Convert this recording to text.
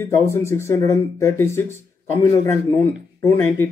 1636, communal rank 290.